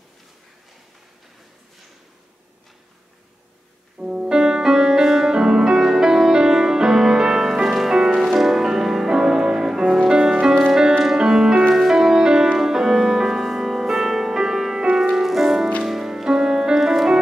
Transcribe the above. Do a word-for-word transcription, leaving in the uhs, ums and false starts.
(no speech)